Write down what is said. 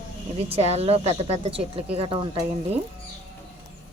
ఇవి చేలలో పెద్ద పెద్ద చెట్లకి గట్రా ఉంటాయండి.